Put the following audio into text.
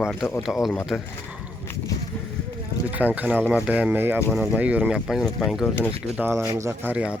Vardı. O da olmadı. Lütfen kanalıma beğenmeyi, abone olmayı, yorum yapmayı unutmayın. Gördüğünüz gibi dağlarımıza kar yağdı.